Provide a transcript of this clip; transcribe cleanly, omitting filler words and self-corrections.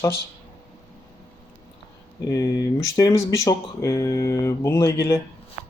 Müşterimiz birçok bununla ilgili.